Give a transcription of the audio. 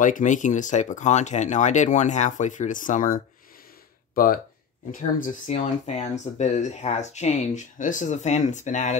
Like making this type of content. Now, I did one halfway through the summer, but in terms of ceiling fans, a bit has changed. This is a fan that's been added.